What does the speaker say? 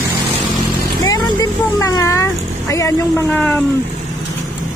Meron din pong mga, ayan yung mga.